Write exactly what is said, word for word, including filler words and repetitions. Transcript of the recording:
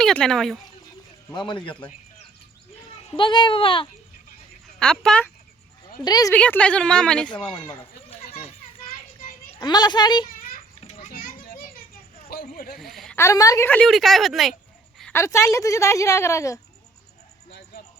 घेतलाय ना वायू? मामानेच घेतलाय. बघाय बाबा, आप्पा ड्रेस बी घेतलाय जणू मामाने. घेतलाय मामाने मला. मला साडी. अरे मार्गे खाली एवढी काय होत नाही. अरे चालले तुझे दाजी राग राग.